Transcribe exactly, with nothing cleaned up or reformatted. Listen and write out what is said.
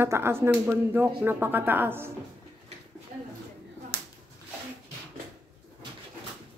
Taas ng bundok, napakataas.